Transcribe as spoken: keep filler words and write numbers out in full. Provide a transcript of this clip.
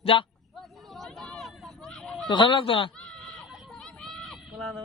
যা, তো ভালো লাগতো না।